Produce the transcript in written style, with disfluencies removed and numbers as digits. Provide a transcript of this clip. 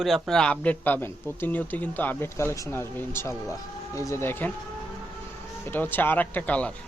আপনারা আপডেট পাবেন, প্রতিনিয়ত কিন্তু আপডেট কালেকশন আসবে ইনশাল্লাহ। এই যে দেখেন, এটা হচ্ছে আর একটা কালার।